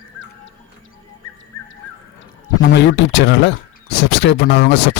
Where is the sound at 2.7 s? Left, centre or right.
Left.